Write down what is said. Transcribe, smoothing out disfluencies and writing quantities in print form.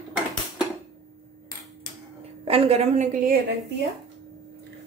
Pan गरम होने के लिए रख दिया।